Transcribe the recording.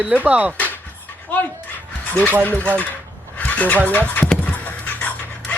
หรือเปล่า โอ้ย ดูควันดูควัน ดูควันครับ